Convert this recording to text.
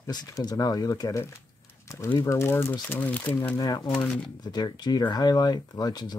Guess it depends on how you look at it. The Reliever Award was the only thing on that one. The Derek Jeter highlight, the Legends of